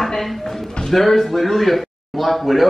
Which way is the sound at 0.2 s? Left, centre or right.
Centre.